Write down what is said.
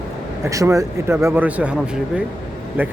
একসময় এটা ব্যবহার হয়েছে হারাম শরীফে। লেখা।